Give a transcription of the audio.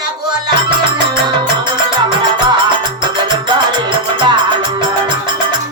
గులాబీ.